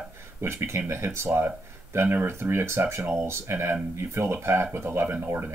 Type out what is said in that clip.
which became the hit slot. Then there were 3 exceptionals, and then you fill the pack with 11 ordinary.